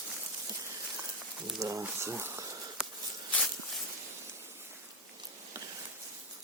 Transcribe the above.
Да, це.